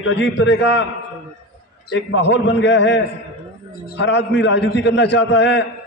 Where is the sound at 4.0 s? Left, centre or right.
Left.